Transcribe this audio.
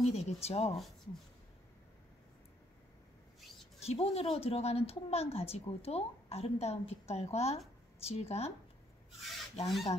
되겠죠. 기본으로 들어가는 톤만 가지고도 아름다운 빛깔과 질감, 양감.